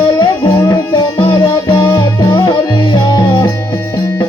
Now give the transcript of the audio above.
ગુણ તમારા ગાતારિયા.